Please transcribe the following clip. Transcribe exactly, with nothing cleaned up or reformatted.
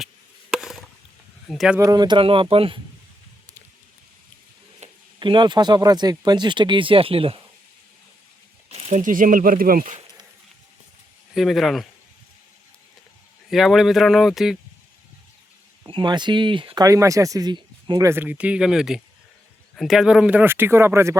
आणि त्याचबरोबर मित्रांनो, आपण क्युनाल फास वापरायचं एक पंचवीस टक्के ई सी असलेलं, पंचवीस एम एल प्रतिपंप हे मित्रांनो. यामुळे मित्रांनो, ती माशी, काळी माशी असते जी मुंगळ्यासारखी, ती कमी होते. आणि त्याचबरोबर मित्रांनो, स्टिकर वापरायचे.